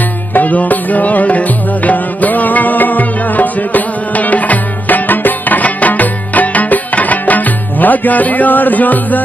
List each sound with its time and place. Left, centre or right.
0.3 s music: left